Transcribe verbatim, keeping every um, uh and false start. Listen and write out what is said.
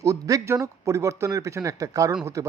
উদ্বেগজনক পরিবর্তনের পেছনে একটা কারণ হতে পারে।